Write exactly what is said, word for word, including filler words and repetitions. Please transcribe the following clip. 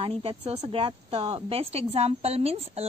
आणि त्याचं सगळ्यात best example means.